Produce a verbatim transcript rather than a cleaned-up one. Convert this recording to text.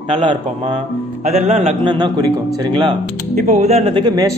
நல்லா இருப்போமா, அதெல்லாம் லக்னம் தான் குறிக்கும். சரிங்களா? இப்போ உதாரணத்துக்கு மேஷ